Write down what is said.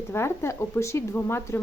Четверте, опишіть двома-трьома.